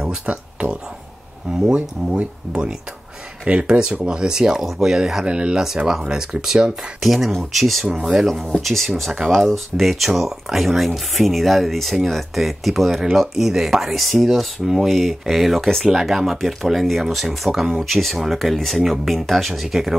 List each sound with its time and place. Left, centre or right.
0.0 s speech: centre
0.6 s a sound: right
1.7 s speech: right; by 5.2 s centre
5.2 s speech: right; by 7.8 s centre
7.8 s speech: centre
8.5 s speech: centre